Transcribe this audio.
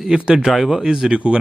If the driver is recognized.